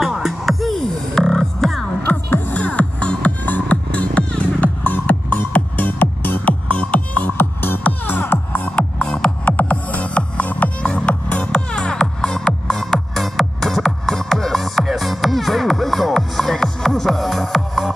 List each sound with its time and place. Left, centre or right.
0.0 s music: centre
2.2 s music: left
2.5 s music: left
4.8 s music: left
6.7 s music: left
7.3 s music: left
8.6 s music: centre
9.4 s music: left; by 17.9 s centre